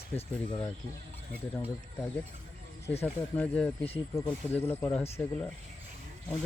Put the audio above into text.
Space তৈরি করা আর কি, এটা আমাদের টার্গেট। সেই সাথে আপনার যে কৃষি প্রকল্প যেগুলো করা হচ্ছে এগুলো আমাদের।